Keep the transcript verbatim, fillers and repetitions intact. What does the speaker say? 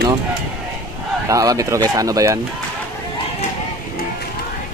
Tama ba, Metro Gaisano ba yan?